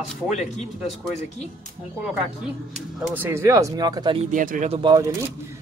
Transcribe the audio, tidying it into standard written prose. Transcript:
As folhas aqui, todas as coisas aqui. Vamos colocar aqui pra vocês verem, ó, as minhocas tá ali dentro já do balde ali.